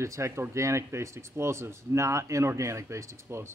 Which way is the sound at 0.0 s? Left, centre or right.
Right.